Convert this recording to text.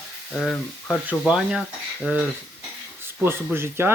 харчування, способу життя.